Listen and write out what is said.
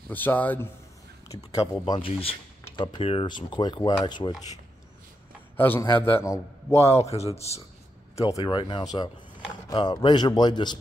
The side, keep a couple of bungees up here, some Quick Wax, which hasn't had that in a while because it's filthy right now. So razor blade.